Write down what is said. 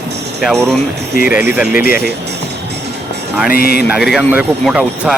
त्यावरून ही रॅली चाललेली आहे आणि नागरिकांमध्ये खूप मोठा उत्साह.